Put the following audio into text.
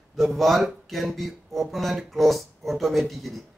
The valve can be open and closed automatically.